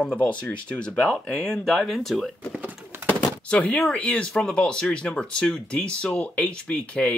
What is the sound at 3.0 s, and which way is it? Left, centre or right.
Chopping, centre.